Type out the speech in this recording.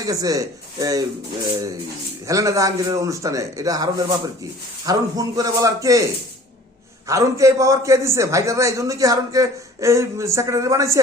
গেছে এই হেলেনা জাহাঙ্গীরের অনুষ্ঠানে, এটা হারুনের বাপের কি? হারুন ফোন করে বলার কে? হারুনকে এই পাওয়ার কে দিছে? ফাইটাররা এই জন্য কি হারুনকে এই সেক্রেটারি বানাইছে?